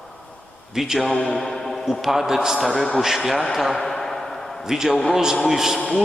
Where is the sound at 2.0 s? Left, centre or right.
Centre.